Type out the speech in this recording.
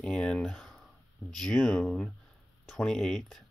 In June 28th,